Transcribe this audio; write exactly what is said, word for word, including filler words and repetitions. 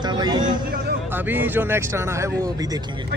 भाई अभी जो नेक्स्ट आना है वो अभी देखेंगे।